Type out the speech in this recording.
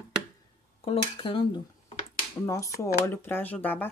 colocando o nosso óleo pra ajudar a bater.